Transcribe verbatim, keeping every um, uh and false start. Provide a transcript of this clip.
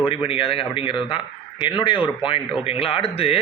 Worry பண்ணிக்காதங்க அப்படிங்கிறது தான் என்னுடைய ஒரு பாயிண்ட், ஓகேங்களா? அடுத்து.